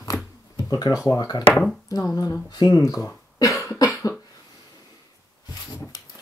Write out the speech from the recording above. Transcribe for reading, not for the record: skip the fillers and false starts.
Porque no jugabas carta, ¿no? No, no, no. 5.